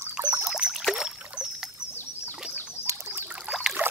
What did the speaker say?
(no speech)